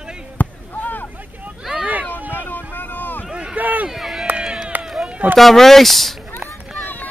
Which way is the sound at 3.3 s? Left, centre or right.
Right.